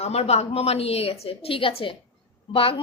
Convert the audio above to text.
আমার বাঘ মামা নিয়ে গেছে, ঠিক আছে। বাঘ।